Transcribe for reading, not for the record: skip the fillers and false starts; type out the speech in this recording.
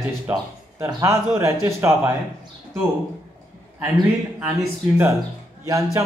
Stop. तर हा जो रॅचेट स्टॉप आहे तो अँव्हिल आणि स्पिंडल यांच्या.